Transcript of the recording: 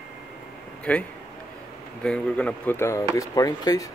Okay, then we're gonna put this part in place.